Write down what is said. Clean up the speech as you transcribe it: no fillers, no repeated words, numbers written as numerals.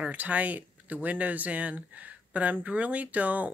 Watertight, the windows in, but I really don't